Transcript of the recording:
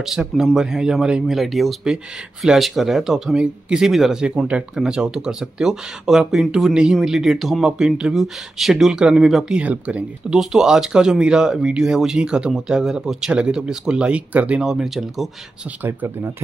WhatsApp number है या हमारा ईमेल आईडी है उस पर फ्लैश कर रहा है, तो आप हमें किसी भी तरह से कॉन्टैक्ट करना चाहो तो कर सकते हो। अगर आपको इंटरव्यू नहीं मिली डेट तो हम आपको इंटरव्यू शेड्यूल कराने में भी आपकी हेल्प करेंगे। तो दोस्तों आज का जो मेरा वीडियो है वो यहीं खत्म होता है। अगर आपको अच्छा लगे तो प्लीज़ इसको लाइक कर देना और मेरे चैनल को सब्सक्राइब कर देना।